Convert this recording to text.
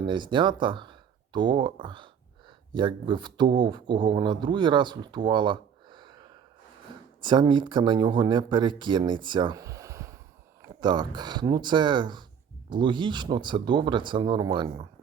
Не знята, то якби в того, в кого вона другий раз ультувала, ця мітка на нього не перекинеться. Так, ну це логічно, це добре, це нормально.